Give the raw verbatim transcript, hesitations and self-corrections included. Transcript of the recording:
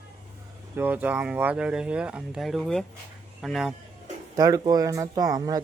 જો તો આમ વાદળ છે, અંધારું છે અને તડકો એ નતો હમણાં.